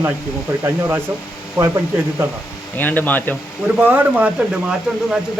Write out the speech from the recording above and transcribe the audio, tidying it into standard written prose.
മൂപ്പര് കഴിഞ്ഞ പ്രാവശ്യം പോയപ്പോൾ എനിക്ക് എഴുതി തന്ന. എങ്ങനെയുണ്ട് മാറ്റം? ഒരുപാട് മാറ്റമുണ്ട്. മാറ്റമുണ്ടെന്ന് വെച്ചാൽ.